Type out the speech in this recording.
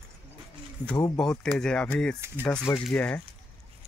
धूप बहुत तेज़ है, अभी 10 बज गया है।